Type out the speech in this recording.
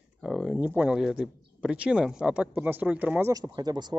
Не понял я этой причины. А так поднастроили тормоза, чтобы хотя бы